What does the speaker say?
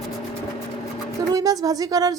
তো রুই মাছ ভাজি করার